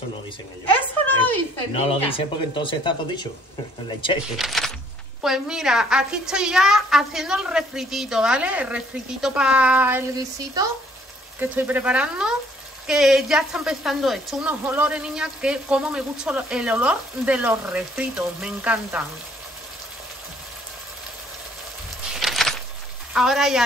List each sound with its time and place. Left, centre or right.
1.7 s speech: left
4.4 s speech: centre
22.2 s a sound: centre
23.1 s speech: centre